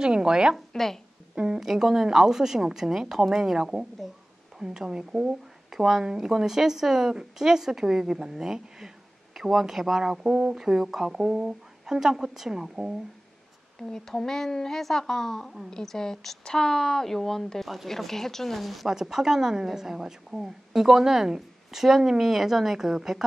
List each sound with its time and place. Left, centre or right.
0.0 s a woman's voice: centre
1.6 s speech: centre
5.7 s speech: centre
13.7 s a woman's voice: centre
18.9 s speech: centre